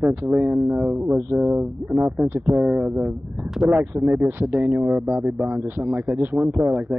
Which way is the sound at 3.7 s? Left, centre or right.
Right.